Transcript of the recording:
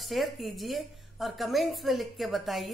Share कीजिए और comments में लिख के बताइए।